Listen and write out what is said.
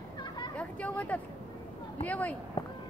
Я хотел в этот левый.